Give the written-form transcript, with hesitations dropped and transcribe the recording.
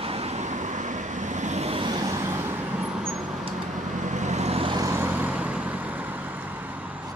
(no speech)